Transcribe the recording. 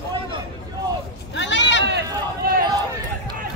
Go, Liam!